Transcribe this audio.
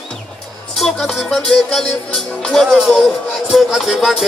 Smoke a spliff and take a lift. Whoa, whoa, whoa. Smoke a spliff and take.